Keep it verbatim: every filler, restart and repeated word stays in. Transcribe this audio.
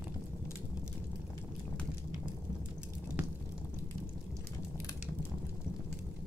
(no speech)